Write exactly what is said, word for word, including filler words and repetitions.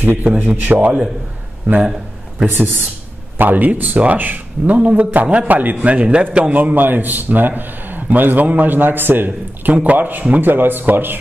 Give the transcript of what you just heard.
Vê que quando a gente olha, né, para esses palitos, eu acho. Não, não vou, tá, não é palito, né, gente? Deve ter um nome mais, né? Mas vamos imaginar que seja. Aqui um corte, muito legal esse corte.